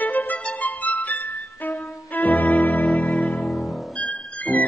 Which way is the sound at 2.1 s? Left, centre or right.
Left.